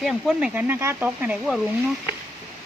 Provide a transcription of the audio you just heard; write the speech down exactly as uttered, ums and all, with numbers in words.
เสียงพ้นเหมือนกันนะคะตกตั้งแต่หัวรุ้งเนาะ